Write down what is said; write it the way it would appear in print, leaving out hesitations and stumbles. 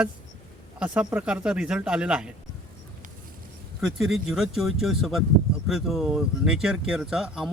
आज असा प्रकारचा रिझल्ट आलेला आहे. पृथ्वीरिच 02424 सोबत नेचर केअरचा.